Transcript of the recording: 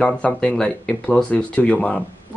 Done something like implosive to your mom?